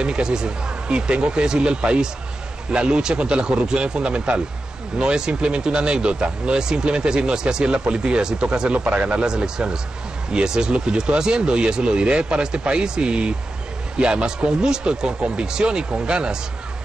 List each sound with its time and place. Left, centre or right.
0.0 s a man's voice: centre